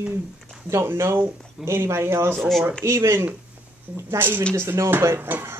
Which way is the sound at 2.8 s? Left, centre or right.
Right.